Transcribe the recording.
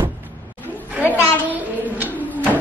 Daddy.